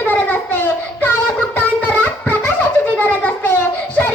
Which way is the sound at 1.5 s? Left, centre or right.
Left.